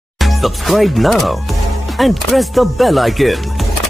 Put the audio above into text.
Subscribe now and press the bell icon.